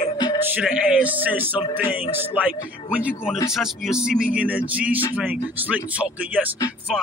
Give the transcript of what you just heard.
Shoulda asked, said some things like, when you gonna touch me or see me in a G-string? Slick talker, yes, fine.